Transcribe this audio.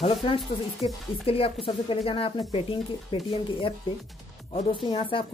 Hello friends, तो इसके लिए आपको सबसे पहले जाना है अपने पेटीएम के ऐप पे और दोस्तों यहाँ से आपको।